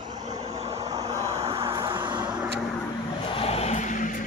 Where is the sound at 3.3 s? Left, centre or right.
Left.